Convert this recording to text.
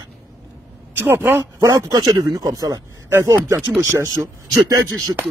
Tu comprends? Voilà pourquoi tu es devenu comme ça là. Elle va bien, tu me cherches. Je t'ai dit, je te